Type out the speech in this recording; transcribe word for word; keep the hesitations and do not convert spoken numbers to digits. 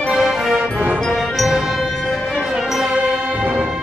(no speech)